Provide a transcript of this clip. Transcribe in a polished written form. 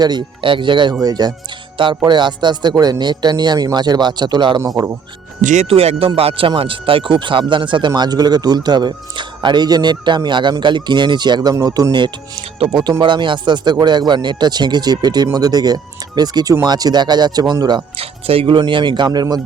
এক জায়গায় হয়ে যায়। তারপরে আস্তে আস্তে করে নেটটা নিয়ে আমি মাছের বাচ্চা তোলা আরম্ভ করব। যেহেতু একদম বাচ্চা মাছ, তাই খুব সাবধানের সাথে মাছগুলোকে তুলতে হবে। আর এই যে নেটটা আমি আগামীকালই কিনে নিয়েছি, একদম নতুন নেট। তো প্রথমবার আমি আস্তে আস্তে করে একবার নেটটা ছেঁকেছি, পেটির মধ্যে থেকে বেশ কিছু মাছ দেখা যাচ্ছে বন্ধুরা। সেইগুলো নিয়ে আমি গামলের মধ্যে।